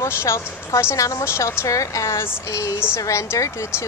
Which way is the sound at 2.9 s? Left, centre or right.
Left.